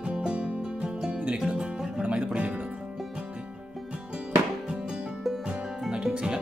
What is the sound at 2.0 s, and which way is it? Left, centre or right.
Music, right.